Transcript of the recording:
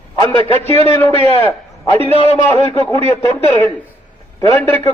அந்த கட்சிகளினுடைய அடிநாளமாக இருக்கக்கூடிய தொண்டர்கள் திரண்டிருக்க.